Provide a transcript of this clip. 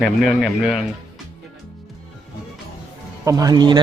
แหนมเนืองแหนมเนือง ประมาณนี้นะ